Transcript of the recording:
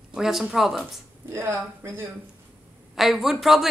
We have some problems. Yeah, we do. I would probably